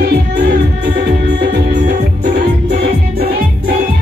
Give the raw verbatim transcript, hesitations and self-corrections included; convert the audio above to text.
వందనం యేసయ్యా.